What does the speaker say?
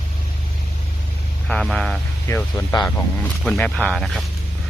พามาเที่ยวสวนป่าของคุณแม่พานะครับ